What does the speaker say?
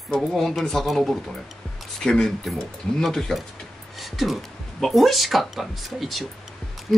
から僕は本当に遡るとね、つけ麺ってもうこんな時から食ってる。でも、まあ、美味しかったんですか、一応。